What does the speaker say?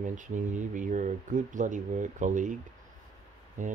Mentioning you, but you're a good bloody work colleague. And